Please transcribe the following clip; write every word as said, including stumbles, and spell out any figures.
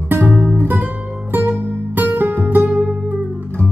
(no speech)